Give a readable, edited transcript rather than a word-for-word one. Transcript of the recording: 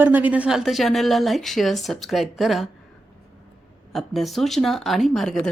नवीन असाल तर चॅनलला like, share, subscribe करा. आपल्या सूचना आणि मार्गदर्शन.